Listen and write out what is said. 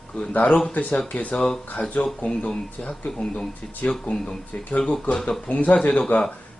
그 나로부터 시작해서 가족 공동체, 학교 공동체, 지역 공동체, 결국 그 어떤 봉사 제도가